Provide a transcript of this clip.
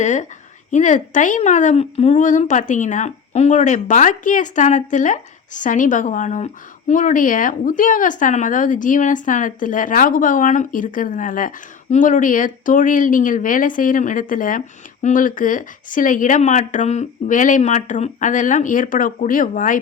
இந்த தை மாதம் முழுவதும் பார்த்தீங்கன்னா உங்களுடைய பாக்கிய ஸ்தானத்தில் சனி பகவானும் உங்களுடைய உத்தியோகஸ்தானம் அதாவது ஜீவனஸ்தானத்தில் ராகு பகவானும் இருக்கிறதுனால உங்களுடைய தொழில், நீங்கள் வேலை செய்கிற இடத்துல உங்களுக்கு சில இடமாற்றம், வேலை மாற்றம் அதெல்லாம் ஏற்படக்கூடிய வாய்ப்பு.